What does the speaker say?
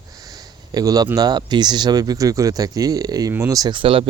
এগুলো আপনার পিস হিসাবে বিক্রয় করে থাকি। এই মনোসেক্স তেলাপিয়া।